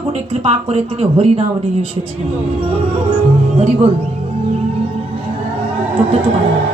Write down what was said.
গুণে কৃপা করে তিনি হরিনাম নিয়ে এসেছেন। হরি বল। একটু।